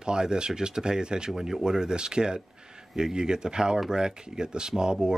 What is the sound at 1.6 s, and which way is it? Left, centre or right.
Speech, right.